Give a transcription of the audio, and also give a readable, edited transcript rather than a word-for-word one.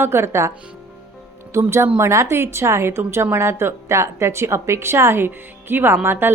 करता तुमच्या मनात इच्छा आहे, तुमच्या मनात त्याची अपेक्षा आहे किंवा माता.